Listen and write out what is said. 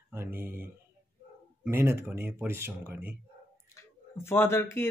अनि मेहनत गर्ने, परिश्रम गर्ने। Father ke.